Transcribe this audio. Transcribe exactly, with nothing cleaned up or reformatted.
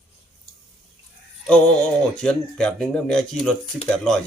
โอ้โอ้โอ้เขียนแปดหนึ่งน้ำเนี่ยขี่รถสิบแปดร้อย